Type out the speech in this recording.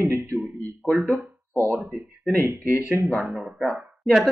Into 2 equal to 4 കിട്ടി. ഇതിനെ equation 1 കൊടുക്കാം. ഇനി അടുത്ത.